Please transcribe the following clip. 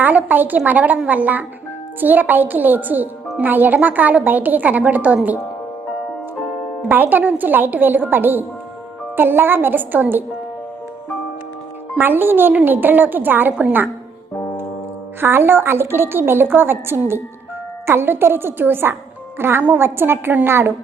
కాలు పైకి మరవడం వల్ల చీర పైకి లేచి నా ఎడమ కాలు బయటికి కనబడుతోంది. బయట నుంచి లైటు వెలుగుపడి తెల్లగా మెరుస్తోంది. మళ్ళీ నేను నిద్రలోకి జారుకున్నా. హాల్లో అలికిడికి మెలకువ వచ్చింది. కళ్ళు తెరిచి చూసా. రాము వచ్చినట్లున్నాడు.